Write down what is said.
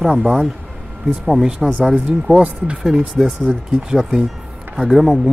Trabalho, principalmente nas áreas de encosta, diferentes dessas aqui que já tem a grama.